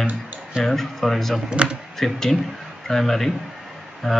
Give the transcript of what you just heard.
Here for example 15 primary.